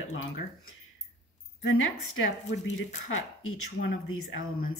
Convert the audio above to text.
Longer. The next step would be to cut each one of these elements.